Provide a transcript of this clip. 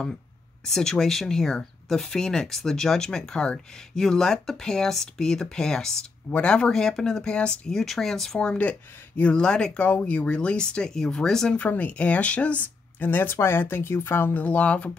situation here. The Phoenix, the Judgment card. You let the past be the past. Whatever happened in the past, you transformed it. You let it go. You released it. You've risen from the ashes. And that's why I think you found the law of